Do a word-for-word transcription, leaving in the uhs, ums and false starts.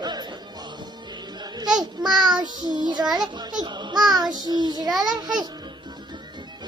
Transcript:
嘿，毛西着嘞，嘿，毛西着嘞，嘿。